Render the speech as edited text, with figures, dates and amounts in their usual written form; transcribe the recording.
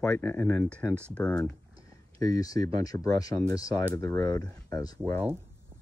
Quite an intense burn. Here you see a bunch of brush on this side of the road as well.